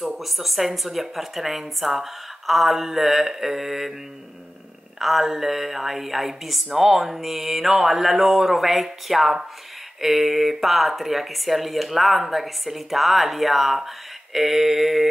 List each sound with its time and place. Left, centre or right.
0.0 s speech: centre
4.9 s speech: centre